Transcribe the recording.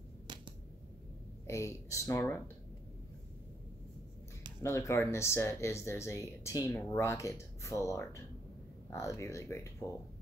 A Snorunt. Another card in this set is there's a Team Rocket full art. That'd be really great to pull.